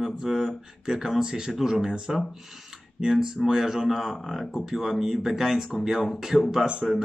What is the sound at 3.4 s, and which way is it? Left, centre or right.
Speech, centre.